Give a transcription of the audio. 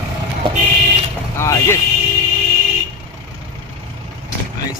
Yes.